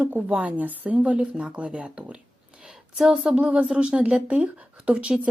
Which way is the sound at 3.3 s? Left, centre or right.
Right.